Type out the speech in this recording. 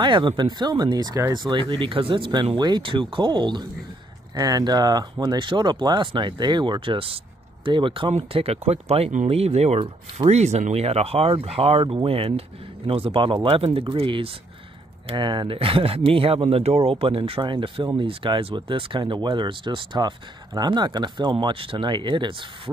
I haven't been filming these guys lately because it's been way too cold. And when they showed up last night, they would come take a quick bite and leave. They were freezing. We had a hard, hard wind, and it was about 11 degrees. And me having the door open and trying to film these guys with this kind of weather is just tough. And I'm not going to film much tonight. It is